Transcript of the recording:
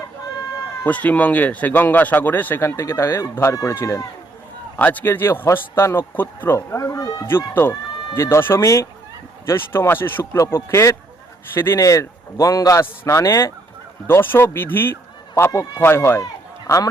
পশ্চিমবঙ্গের সেই গঙ্গাসাগরে, সেখান থেকে তাকে উদ্ধার করেছিলেন। আজকের যে হস্তা নক্ষত্র যুক্ত যে দশমী জ্যৈষ্ঠ মাসের শুক্লপক্ষের সেদিনের গঙ্গা স্নানে দশবিধি পাপক্ষয় হয়। আমরা।